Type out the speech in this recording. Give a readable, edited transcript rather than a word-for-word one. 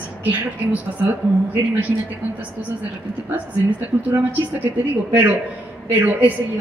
Claro que hemos pasado como mujer, imagínate cuántas cosas de repente pasas en esta cultura machista que te digo, pero ese.